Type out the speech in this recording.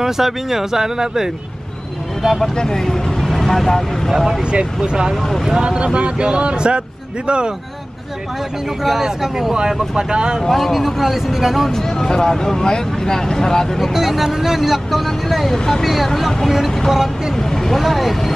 Ano sabi niyo sa ano natin? Eh, dapat yan eh, madami. Dapat i-send mo sa ano. Mga trabahador. Sa dito. Kasi pahayag ni Nograles kamo. Sabi mo ayaw magpadaan. Pahayag ni Nograles hindi ganon. Sarado. Ngayon, sarado na. Ito yung ano na, nilockdown na nila eh. Sabi ano lang, community quarantine. Wala eh.